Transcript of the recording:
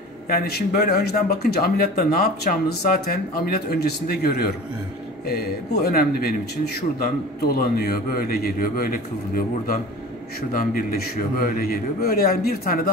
Yani şimdi böyle önceden bakınca ameliyatta ne yapacağımızı zaten ameliyat öncesinde görüyorum. Evet. Bu önemli benim için. Şuradan dolanıyor, böyle geliyor, böyle kıvrılıyor, buradan şuradan birleşiyor, böyle geliyor. Böyle yani bir tane daha.